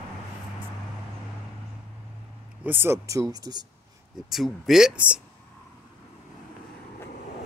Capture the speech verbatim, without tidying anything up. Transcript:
What's up, Tuesdays and two bits?